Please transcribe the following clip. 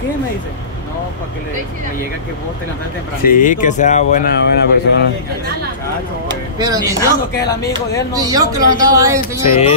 ¿Qué me dice? No, para que le llegue que vos te levantaste temprano. Sí, que sea buena persona. Pero ni yo, que es el amigo de él, no. Ni yo que lo andaba ahí enseñando. Sí.